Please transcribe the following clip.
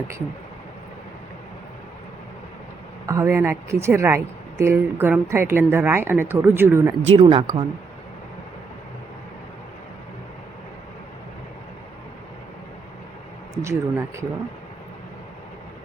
નાખ્યું. હવે આ નાખી છે રાઈ. તેલ ગરમ થાય એટલે અંદર રાઈ અને થોડું જીરું નાખવાનું. જીરું નાખ્યું.